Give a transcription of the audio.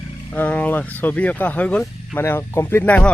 ছবি অঁকা হৈ গ'ল, মানে কমপ্লিট নাই হোৱা।